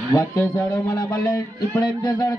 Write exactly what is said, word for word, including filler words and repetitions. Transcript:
వచ్చేసాడు మన మళ్ళీ. ఇప్పుడు ఏం చేశాడు?